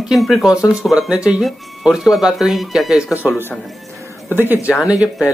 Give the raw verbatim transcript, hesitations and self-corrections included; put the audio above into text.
किन प्रिकॉशंस को बरतने चाहिए और उसके बाद बात करेंगे कि क्या क्या इसका सॉल्यूशन है। तो देखिए, जाने के पहले।